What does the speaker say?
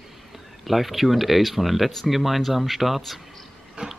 Live Q&As von den letzten gemeinsamen Starts.